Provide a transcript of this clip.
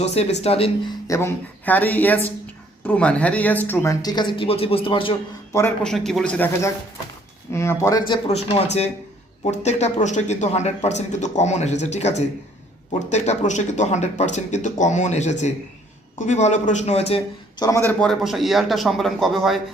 Joseph Stalin এবং Harry S Truman, Harry S Truman. ঠিক আছে, কি বলছি বুঝতে পারছো? পরের প্রশ্ন কি বলেছে দেখা যাক। পরের যে প্রশ্ন আছে, প্রত্যেকটা প্রশ্ন কিন্তু 100% কিন্তু কমন এসেছে। ঠিক আছে, প্রত্যেকটা প্রশ্ন কিন্তু 100% কিন্তু কমন এসেছে। খুবই ভালো প্রশ্ন হয়েছে। চলো আমাদের পরের প্রশ্ন, ইয়াল্টা সম্মেলন কবে হয়?